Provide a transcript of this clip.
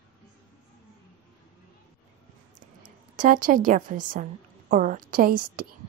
Chacha Jefferson, or Tasty.